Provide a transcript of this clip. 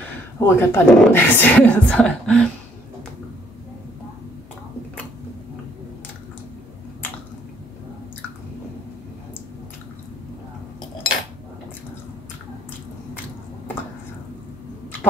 Regard pa dan mon zié, sa.